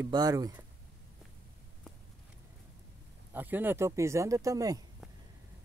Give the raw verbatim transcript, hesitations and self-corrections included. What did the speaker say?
Barro. Aqui onde eu estou pisando também.